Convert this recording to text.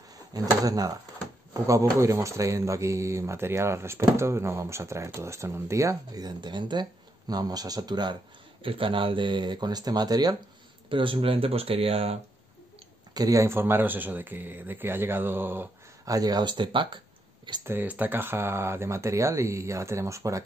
Entonces nada, poco a poco iremos trayendo aquí material al respecto. No vamos a traer todo esto en un día, evidentemente. No vamos a saturar el canal con este material, pero simplemente pues quería informaros eso de que ha llegado este pack, esta caja de material, y ya la tenemos por aquí.